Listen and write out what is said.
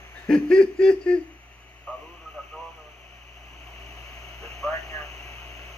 Saludos a todos de España.